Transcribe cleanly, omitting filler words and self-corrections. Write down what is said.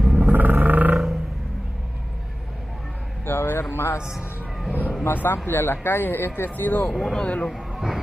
Se va a ver más amplia la calle. Este ha sido uno de los